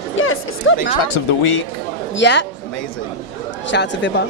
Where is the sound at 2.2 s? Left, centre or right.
Left.